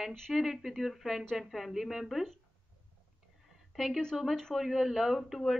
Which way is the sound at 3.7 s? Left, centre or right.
Centre.